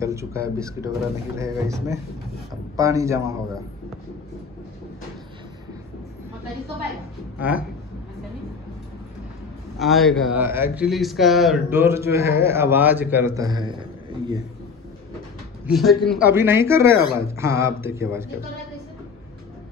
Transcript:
चल चुका है, बिस्किट वगैरह नहीं रहेगा इसमें, अब पानी जमा होगा। हाँ आएगा। एक्चुअली इसका डोर जो है आवाज़ करता है ये, लेकिन अभी नहीं कर रहा है आवाज़। हाँ आप देखिए आवाज़ कर रहा है।